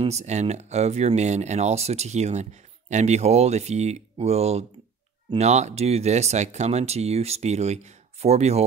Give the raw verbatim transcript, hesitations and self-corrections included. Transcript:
And of your men, and also to Helaman. And behold, if ye will not do this, I come unto you speedily. For behold,